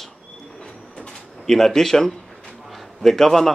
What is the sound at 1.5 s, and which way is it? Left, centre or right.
A man's voice, centre.